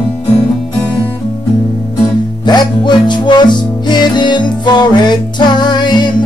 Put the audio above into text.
That which was hidden for a time.